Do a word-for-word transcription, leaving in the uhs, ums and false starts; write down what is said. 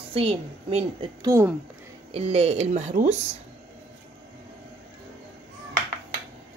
فصين من الثوم المهروس.